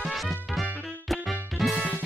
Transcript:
(no speech)